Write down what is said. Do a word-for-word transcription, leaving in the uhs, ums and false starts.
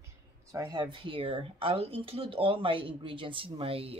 So I have here, I'll include all my ingredients in my